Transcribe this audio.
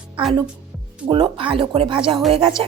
আলুগুলো ভালো করে ভাজা হয়ে গেছে।